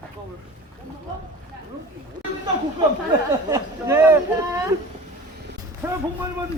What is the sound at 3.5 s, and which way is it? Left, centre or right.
Speech, centre.